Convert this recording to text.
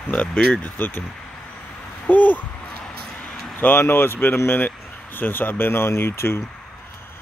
That beard is looking, whew. So I know it's been a minute since I've been on YouTube.